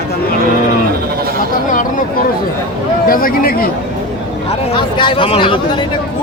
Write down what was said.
57 58 খরচ। বেচা কিনে কি?